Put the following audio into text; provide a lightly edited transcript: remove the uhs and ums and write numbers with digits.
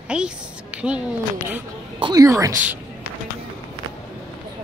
Ice cream. Clearance.